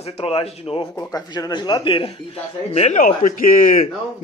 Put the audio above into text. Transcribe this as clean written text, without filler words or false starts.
Fazer trollagem de novo, colocar refrigerante na geladeira. E tá certinho, melhor, parça. Porque não.